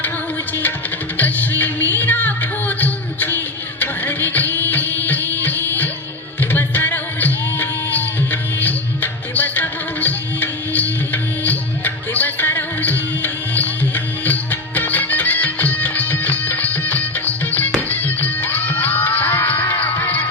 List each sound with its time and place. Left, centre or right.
1.1 s music: left